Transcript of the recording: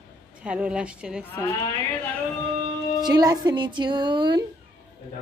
ছাড়ল আসছে, দেখছেন? চুল আসেনি, চুল।